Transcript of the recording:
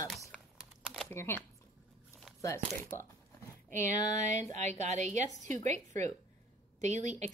Gloves for your hands. So that's pretty cool. And I got a Yes to Grapefruit Daily.